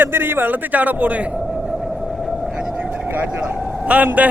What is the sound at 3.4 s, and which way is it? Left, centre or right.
Speech, right.